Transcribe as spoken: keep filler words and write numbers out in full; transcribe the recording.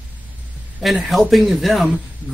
and helping them.